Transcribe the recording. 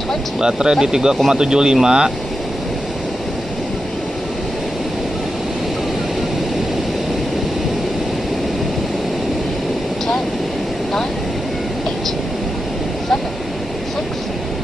Baterai di 3,75. 10, 9, 8, 7, 6.